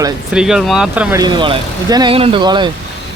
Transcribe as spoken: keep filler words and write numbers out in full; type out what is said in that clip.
സ്ത്രീകൾ മാത്രം പഠിക്കുന്ന കോളേജ്. വിജയൻ, എങ്ങനെയുണ്ട് കോളേജ്?